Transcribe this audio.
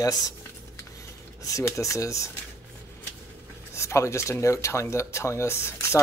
Yes. Let's see what this is. This is probably just a note telling us,